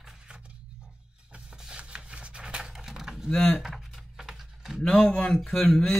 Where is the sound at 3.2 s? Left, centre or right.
Centre.